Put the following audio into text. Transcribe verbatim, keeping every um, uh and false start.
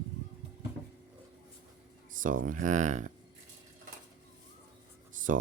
สองห้า